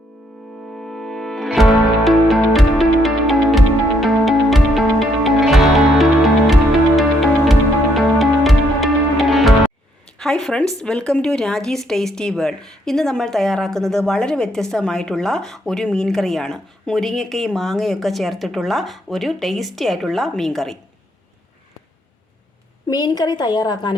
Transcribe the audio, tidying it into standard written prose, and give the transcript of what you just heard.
Hi friends, welcome to Raji's tasty world. ഇന്ന് നമ്മൾ തയ്യാറാക്കുന്നത് വളരെ വ്യത്യസ്തമായിട്ടുള്ള ഒരു മീൻകറിയാണ്. മുരിങ്ങക്കയും മാങ്ങയൊക്കെ ചേർത്തിട്ടുള്ള ഒരു ടേസ്റ്റി ആയിട്ടുള്ള മീൻകറി. മീൻകറി തയ്യാറാക്കാൻ.